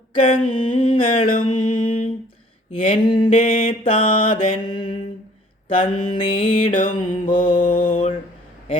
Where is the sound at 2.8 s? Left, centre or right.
Centre.